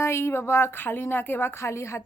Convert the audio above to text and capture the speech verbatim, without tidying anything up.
এই বাবা খালি নাকে বা খালি হাতে।